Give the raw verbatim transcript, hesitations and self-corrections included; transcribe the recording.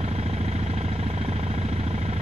(no speech)